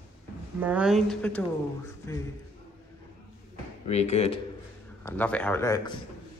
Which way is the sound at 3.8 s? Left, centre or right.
Centre.